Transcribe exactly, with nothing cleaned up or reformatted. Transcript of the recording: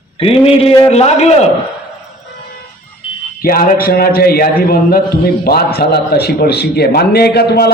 Creamy layer लागलं की आरक्षणाच्या यादीमधनं तुम्ही बाद झाला, तशी परिस्थिती आहे. मान्य आहे का तुम्हाला?